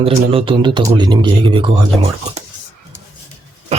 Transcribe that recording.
ಅಂದರೆ 41 ತಗೊಳ್ಳಿ, ನಿಮಗೆ ಹೇಗೆ ಬೇಕೋ ಹಾಗೆ ಮಾಡ್ಬೋದು.